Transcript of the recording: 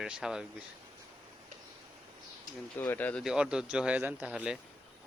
এটা স্বাভাবিক বিষয়। কিন্তু এটা যদি অধৈর্য হয়ে যান তাহলে।